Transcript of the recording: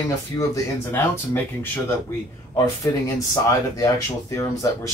A few of the ins and outs and making sure that we are fitting inside of the actual theorems that we're